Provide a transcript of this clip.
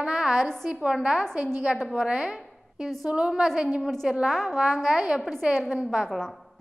நான் அரிசி போண்டா செஞ்சு காட்ட போகிறேன். இது சுலபமாக செஞ்சு முடிச்சிடலாம். வாங்க எப்படி செய்கிறதுன்னு பார்க்கலாம்.